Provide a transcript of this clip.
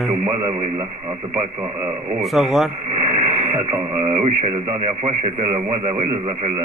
Au mois d'avril, là. C'est pas quand, oh. Savoir. Attends, oui, c'est la dernière fois, c'était le mois d'avril, ça fait.